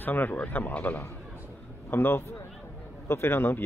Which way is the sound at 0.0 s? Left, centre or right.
Left.